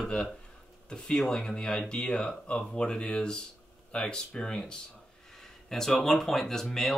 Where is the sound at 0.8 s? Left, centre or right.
Centre.